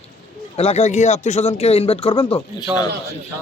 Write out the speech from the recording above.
এলাকায় গিয়ে আত্মীয় স্বজনকে ইনভাইট করবেন তো?